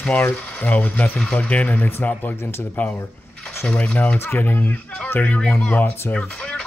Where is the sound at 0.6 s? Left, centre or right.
Left.